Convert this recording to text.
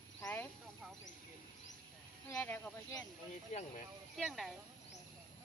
ไผ ต้องเผาเป็น ไม่ใช่เดี๋ยวก็ไปเช่น มีเที่ยงไหม เที่ยงไหน